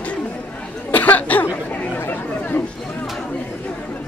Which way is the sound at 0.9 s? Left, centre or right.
Left.